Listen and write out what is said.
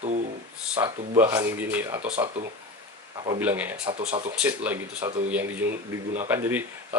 Satu bahan gini atau satu apa bilangnya ya, satu sheet lah gitu, satu yang digunakan. Jadi